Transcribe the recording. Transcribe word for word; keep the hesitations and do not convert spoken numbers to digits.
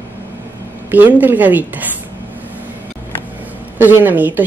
Bien delgaditas. Pues bien, amiguitos.